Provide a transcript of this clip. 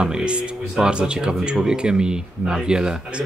Jest bardzo ciekawym człowiekiem i na wiele.